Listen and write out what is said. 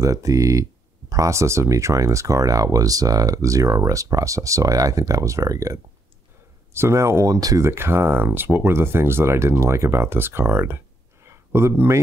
That the process of me trying this card out was a zero risk process. So I think that was very good. So now on to the cons. What were the things that I didn't like about this card? Well, the main